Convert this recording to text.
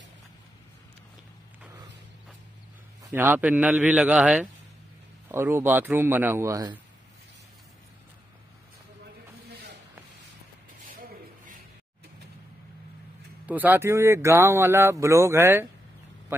यहाँ पे नल भी लगा है और वो बाथरूम बना हुआ है। तो साथियों ये गांव वाला ब्लॉग है।